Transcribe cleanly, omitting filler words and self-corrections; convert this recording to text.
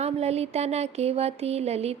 આમ લલિતાના કહેવાથી લલિત.